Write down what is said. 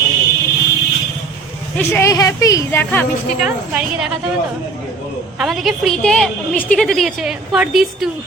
এই হ্যাপি, দেখা মিষ্টিটা বাড়ি গিয়ে দেখাতে হবে তো। আমাদেরকে ফ্রিতে মিষ্টি খেতে দিয়েছে for this two.